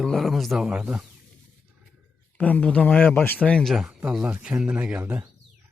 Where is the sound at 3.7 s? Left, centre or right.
Centre; by 5.2 s right.